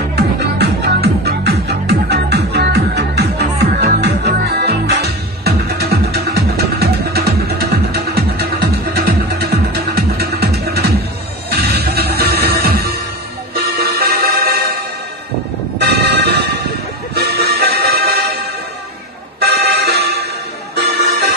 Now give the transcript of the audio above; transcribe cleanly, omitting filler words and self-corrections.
(no speech)